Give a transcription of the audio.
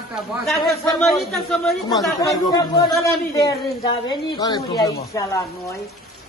Dacă se mărită, se mărită, dacă nu, la mine. Pe rând, a venit Uri aici la noi.